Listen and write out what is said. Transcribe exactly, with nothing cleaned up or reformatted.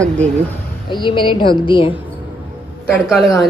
ढक दे रही हूँ। ये मैंने ढक दिए हैं। तड़का लगाने।